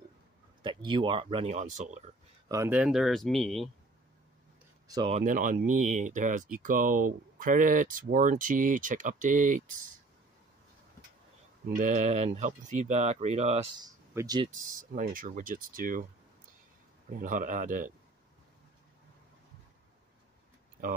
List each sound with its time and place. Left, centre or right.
0.6 s speech: centre
2.4 s speech: centre
4.8 s speech: centre
5.2 s speech: right
11.7 s speech: right
13.8 s speech: centre
14.8 s speech: right
17.1 s speech: right